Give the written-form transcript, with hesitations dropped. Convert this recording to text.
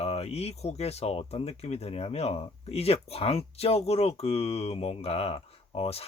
이 곡에서 어떤 느낌이 드냐면 이제 광적으로 그 뭔가